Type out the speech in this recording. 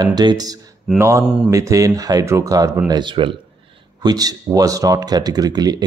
Mandates non-methane hydrocarbon as well, which was not categorically